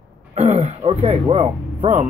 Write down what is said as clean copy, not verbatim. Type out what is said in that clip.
Okay, well, from